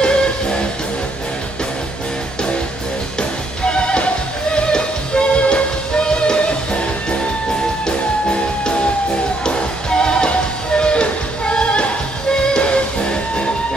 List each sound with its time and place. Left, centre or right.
0.0 s music: left
3.2 s music: left